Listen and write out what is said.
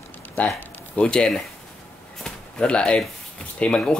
Đây, gối trên này rất là êm. Thì mình cũng